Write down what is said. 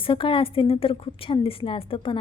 सकाळ असते ना तर खूप छान दिसलं असतं, पण.